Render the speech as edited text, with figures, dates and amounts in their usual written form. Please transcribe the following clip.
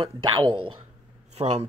Dowell from